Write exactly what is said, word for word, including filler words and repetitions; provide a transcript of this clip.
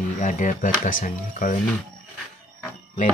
ada batasannya. Kalau ini.